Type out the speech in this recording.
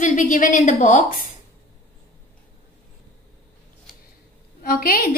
Will be given in the box. Okay,